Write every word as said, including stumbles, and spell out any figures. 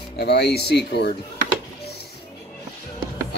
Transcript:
I have I E C cord.